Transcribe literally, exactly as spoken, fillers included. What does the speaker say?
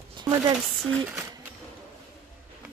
Modèle-ci.